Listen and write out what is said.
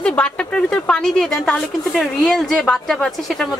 যদি বাথটাবটার ভিতরে পানি দিয়ে দেন তাহলে কিন্তু এটা রিয়েল যে বাথটাব আছে সেটার মধ্যে।